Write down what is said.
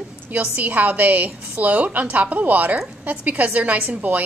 You'll see how they float on top of the water. That's because they're nice and buoyant.